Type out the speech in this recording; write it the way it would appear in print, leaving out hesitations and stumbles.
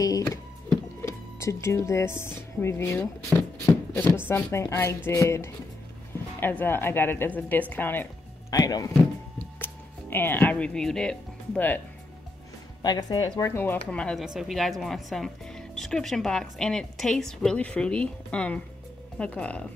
To do this review. This was something I did I got it as a discounted item and I reviewed it, but like I said, it's working well for my husband. So if you guys want some, description box, and it tastes really fruity, like a